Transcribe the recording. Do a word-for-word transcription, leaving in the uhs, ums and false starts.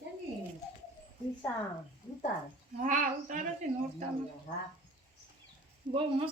ઉતારે. હા, ઉતારે છે નોરતામાં. હા. બહુ મસ્ત.